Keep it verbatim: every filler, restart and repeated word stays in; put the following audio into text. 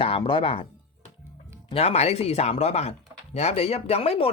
สามร้อยบาท นะหมายเลขสี่สามร้อยบาทนะครับเดี๋ยวยังไม่หมด